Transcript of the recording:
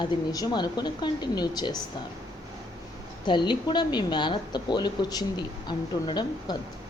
అది నిజం అనుకుని కంటిన్యూ చేస్తారు. తల్లి కూడా మీ మేనత్త పోలికొచ్చింది అంటుండడం కద్దు.